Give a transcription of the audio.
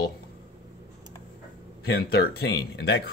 Pin 13, and that